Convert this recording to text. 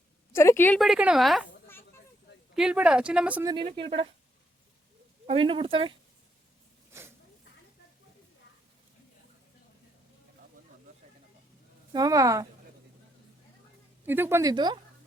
ಸರಿ, ಕೀಳ್ಬೇಡಿ ಕಣವ, ಕೀಳ್ಬೇಡ ಚಿನ್ನಮ್ಮ, ಸುಮ್ಮನೆ ನೀನು ಕೀಳ್ಬೇಡ, ಅವಿನ್ನೂ ಬಿಡ್ತವೆ. ಮಾವ ಇದಕ್ಕೆ ಬಂದಿದ್ದು.